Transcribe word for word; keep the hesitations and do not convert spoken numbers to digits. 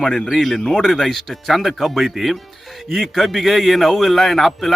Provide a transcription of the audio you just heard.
ಮಾಡೇನ್ರಿ. ಇಲ್ಲಿ ನೋಡ್ರಿ, ಇದ ಇಷ್ಟು ಚಂದ ಕಬ್ಬು ಐತಿ. ಈ ಕಬ್ಬಿಗೆ ಏನು ಅವು ಇಲ್ಲ, ಏನು ಅಪ್ಪಿಲ್ಲ.